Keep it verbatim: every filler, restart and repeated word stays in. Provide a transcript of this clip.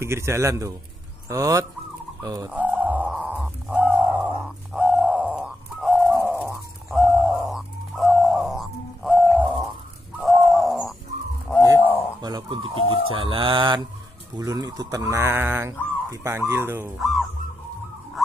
Pinggir jalan tuh. Tut, tut. Oke, walaupun di pinggir jalan, Bulun itu tenang, dipanggil tuh.